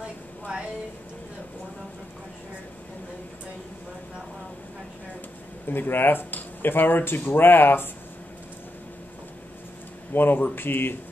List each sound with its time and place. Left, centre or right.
0.0 s a sound: right
5.7 s speech: left
10.1 s speech: left